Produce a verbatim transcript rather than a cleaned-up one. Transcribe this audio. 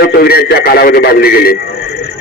चौधरी यांच्या कालावधी बांधले गेले.